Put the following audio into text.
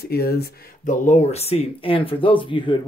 Is the lower C. And for those of you who had